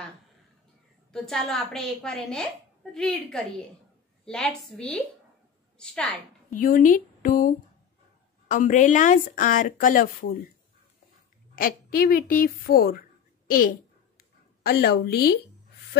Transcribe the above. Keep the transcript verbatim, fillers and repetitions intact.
તો ચાલો આપણે એકવાર એને રીડ કરીએ. Let's we start. Unit two, Umbrellas are colourful. Activity four A, a lovely.